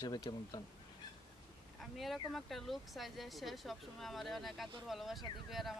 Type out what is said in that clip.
হিসেবে কেমন চান? আমি এরকম একটা লোক চাই যে সে সবসময় আমার অনেক আদর ভালোবাসা দিবে আর।